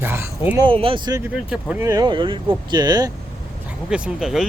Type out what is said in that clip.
야, 어마어마한 쓰레기를 이렇게 버리네요. 17개. 자, 보겠습니다.